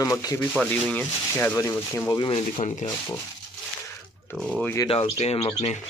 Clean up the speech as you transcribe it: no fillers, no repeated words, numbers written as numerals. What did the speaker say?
मक्खी भी पाली हुई हैं, शहद वाली मक्खियाँ, वो भी मैंने दिखानी थी आपको। तो ये डालते हैं हम अपने।